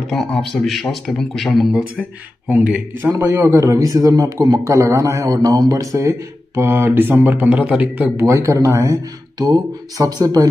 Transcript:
करता हूं आप सभी स्वस्थ एवं कुशल मंगल से होंगे। किसान भाइयों, अगर रबी सीजन में आपको मक्का लगाना है और नवंबर से दिसंबर 15 तारीख तक बुआई करना है तो सबसे पहले।